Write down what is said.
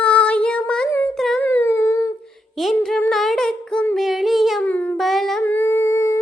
மந்திரம் என்றும் நடக்கும் வெளியம்பலம்.